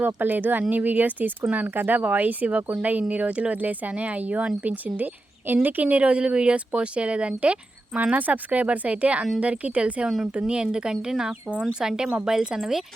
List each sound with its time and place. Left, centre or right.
0.0 s speech: right
5.5 s a woman's voice: right
5.8 s a woman's voice: right; by 12.8 s centre